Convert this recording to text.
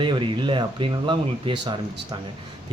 அவர் இல்லை அப்படின்னெல்லாம் அவங்க பேச ஆரம்பிச்சிட்டாங்க.